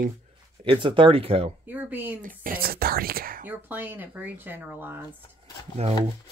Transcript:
It's a 30 cal. You were being safe. It's a 30 cal. You were playing it very generalized. No.